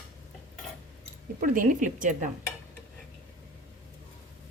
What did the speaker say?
ఇప్పుడు దీన్ని ఫ్లిప్ చేద్దాం.